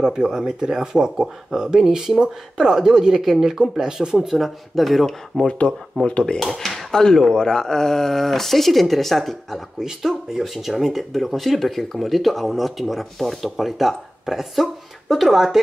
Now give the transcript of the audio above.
proprio a mettere a fuoco benissimo, però devo dire che nel complesso funziona davvero molto molto bene. Allora, se siete interessati all'acquisto, io sinceramente ve lo consiglio perché, come ho detto, ha un ottimo rapporto qualità-prezzo. Lo trovate.